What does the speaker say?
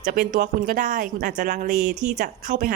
จะเป็นตัวคุณก็ได้ คุณอาจจะลังเลที่จะเข้าไปหา